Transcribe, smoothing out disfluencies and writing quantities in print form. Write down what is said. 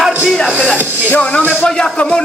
Pírate. Yo no me follas como un